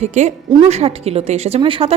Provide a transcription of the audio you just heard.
থেকে 59 কিলোতে এসেছে, মানে 27।